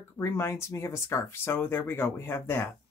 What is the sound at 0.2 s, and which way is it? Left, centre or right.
Speech, left.